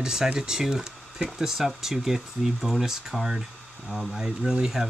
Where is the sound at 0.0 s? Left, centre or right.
Centre.